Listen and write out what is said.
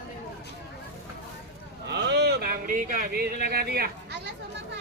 आओ, बांगड़ी का 20 लगा दिया।